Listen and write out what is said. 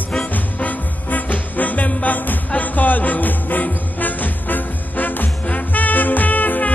Remember, I call no name.